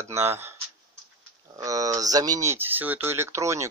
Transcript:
Заменить всю эту электронику.